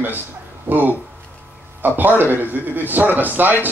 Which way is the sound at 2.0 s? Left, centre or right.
Right.